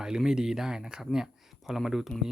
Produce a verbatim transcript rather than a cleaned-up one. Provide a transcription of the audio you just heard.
หรือไม่ดีได้นะครับเนี่ยพอเรามาดูตรงนี้